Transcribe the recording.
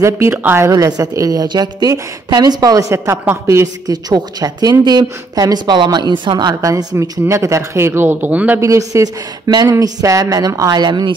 Bir ayrı ləzzət eləyəcəkdir. Təmiz bal isə tapmaq bilirsiniz ki, çox çətindir. Təmiz bal amma insan orqanizmi üçün nə qədər xeyirli olduğunu da bilirsiniz. Mənim isə, mənim ailəmin